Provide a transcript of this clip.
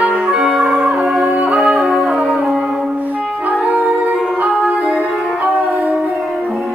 On and on and on.